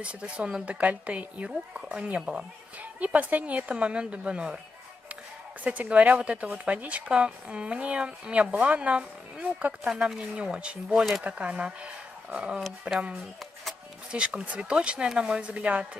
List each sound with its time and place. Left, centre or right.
0.0 s a woman's voice: right
5.6 s a woman's voice: right
9.8 s speech: centre
11.2 s a woman's voice: right
14.1 s a woman's voice: right